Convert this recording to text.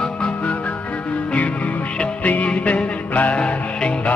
You should see this flashing light.